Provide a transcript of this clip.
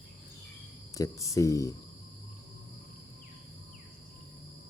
74